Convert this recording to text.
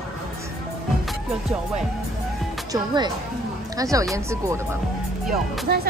有酒味。酒味，它是有腌制过的吗？有，不太像。